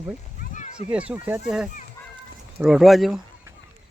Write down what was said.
ભાઈ શીખે શું ખેંચે હે રોઢવા જેવું.